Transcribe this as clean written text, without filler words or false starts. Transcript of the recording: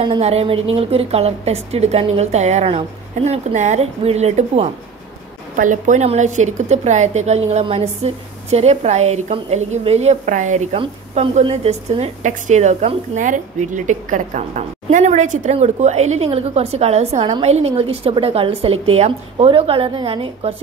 ആണെന്ന് അറിയാൻ വേണ്ടി നിങ്ങൾക്കൊരു കളർ ടെസ്റ്റ് എടുക്കാൻ നിങ്ങൾ തയ്യാറാണോ? എന്നാൽ നമുക്ക് നേരെ വീട്ടിലോട്ട് പോവാം. പലപ്പോഴും നമ്മളെ ശരിക്കത്തെ പ്രായത്തേക്കാൾ നിങ്ങളെ മനസ്സ് ചെറിയ പ്രായമായിരിക്കും, അല്ലെങ്കിൽ വലിയ പ്രായമായിരിക്കും. അപ്പം നമുക്കൊന്ന് ജസ്റ്റ് ഒന്ന് ടെക്സ്റ്റ് ചെയ്ത് നോക്കാം. നേരെ വീട്ടിലോട്ട് കിടക്കാം. ഞാനിവിടെ ചിത്രം കൊടുക്കും. അതിൽ നിങ്ങൾക്ക് കുറച്ച് കളേഴ്സ് കാണാം. അതിൽ നിങ്ങൾക്ക് ഇഷ്ടപ്പെട്ട കളർ സെലക്ട് ചെയ്യാം. ഓരോ കളറിന് ഞാൻ കുറച്ച്